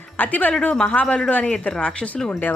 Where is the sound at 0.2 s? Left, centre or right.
Left.